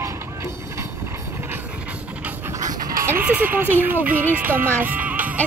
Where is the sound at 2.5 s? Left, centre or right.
Right.